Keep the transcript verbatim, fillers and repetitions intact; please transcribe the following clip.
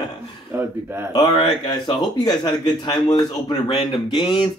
That would be bad. All right, guys. So I hope you guys had a good time with us opening random games.